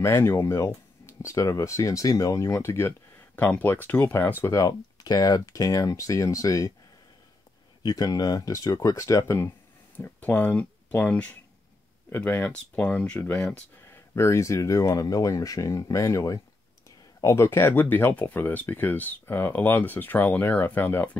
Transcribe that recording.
Manual mill instead of a CNC mill, and you want to get complex toolpaths without CAD, CAM, CNC, you can just do a quick step and plunge, advance, plunge, advance. Very easy to do on a milling machine manually. Although CAD would be helpful for this because a lot of this is trial and error. I found out from